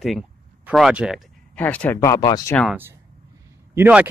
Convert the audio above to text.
Project. Hashtag BotBoss Challenge. You know, I